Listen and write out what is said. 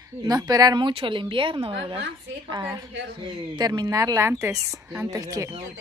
No esperar mucho el invierno, ¿verdad? Ajá, sí, porque terminarla antes que...